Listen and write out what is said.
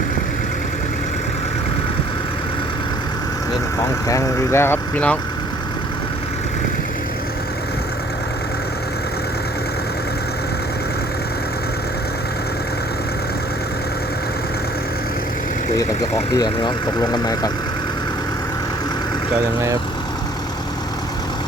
เล่นของแข็งอีกแล้วครับพี่น้อง คุยกับเจ้าของที่กันพี่น้องตกลงกันไหมก่อน จะยังไงครับ